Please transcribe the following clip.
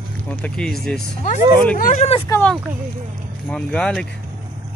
Вот такие здесь столики. Можно мы с колонкой возьмем? Мангалик.